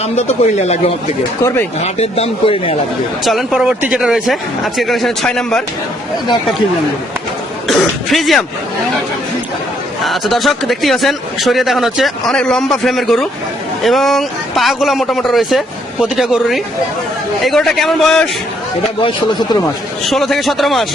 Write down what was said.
দাম তো করে নেওয়া লাগবে আমার থেকে। করবে? হাটের দাম করে নেওয়া লাগবে। চলেন পরবর্তী যেটা রয়েছে আজকের কালেকশনে 6 নাম্বার। এটা একটা ফ্রিজিয়ান গরু। ফ্রিজিয়ান। আচ্ছা দর্শক দেখতেই পাচ্ছেন, সরিয়ে দেখানো হচ্ছে, অনেক লম্বা ফ্রেমের গরু এবং পা গুলা মোটা মোটা রয়েছে প্রতিটা গরুরই। এই গরুটা কেমন বয়স? এটা বয়স 16-17 মাস। 16 থেকে 17 মাস।